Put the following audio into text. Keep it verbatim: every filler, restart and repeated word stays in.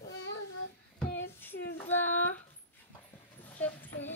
Est plus bas.